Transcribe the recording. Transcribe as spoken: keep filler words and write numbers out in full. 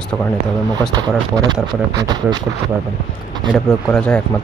করে নিতে হবে। মুখস্থ করার পরে তারপরে আপনি এটা প্রয়োগ করতে পারবেন। এটা প্রয়োগ করা যায় একমাত্র।